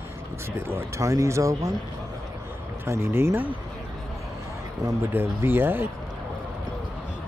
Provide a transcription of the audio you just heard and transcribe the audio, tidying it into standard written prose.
Looks a bit like Tony's old one. Tony Nino. One with the V8.